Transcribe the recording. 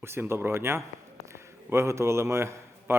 Усім доброго дня. Виготовили ми